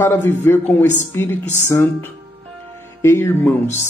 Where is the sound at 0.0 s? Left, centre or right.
Centre.